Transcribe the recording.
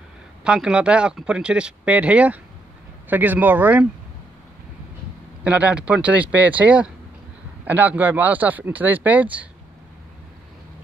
Pumpkin like that I can put into this bed here, so it gives more room. Then I don't have to put into these beds here. And I can grow my other stuff into these beds.